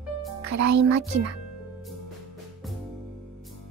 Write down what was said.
倉井マキナ。